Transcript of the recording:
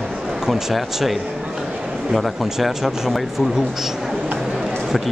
Koncertsal. Når der er koncert, så er det som regel fuld hus, fordi